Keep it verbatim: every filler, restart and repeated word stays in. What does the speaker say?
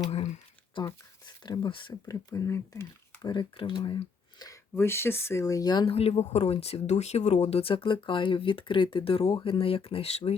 Так, це треба все припинити. Перекриваю. Вищі сили, янголів-охоронців, духів роду закликаю відкрити дороги на якнайшвидше.